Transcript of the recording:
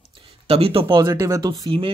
तभी तो पॉजिटिव है तो सी में।